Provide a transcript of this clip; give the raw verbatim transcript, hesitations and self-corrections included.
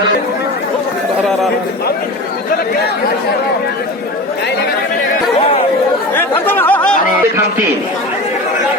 आणि थांबतील.